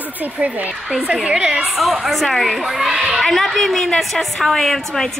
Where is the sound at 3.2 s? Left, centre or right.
Centre.